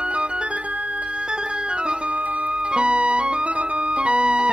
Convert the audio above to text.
(no speech)